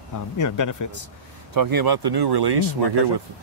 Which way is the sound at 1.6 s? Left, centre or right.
Right.